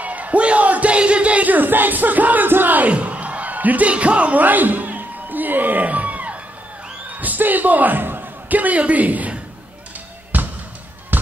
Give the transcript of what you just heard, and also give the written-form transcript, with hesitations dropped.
We are Danger Danger. Thanks for coming tonight. You did come, right? Yeah. Steve Boy, give me a beat.